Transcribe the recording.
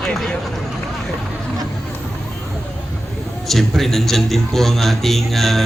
Siyempre, nandyan din po ang ating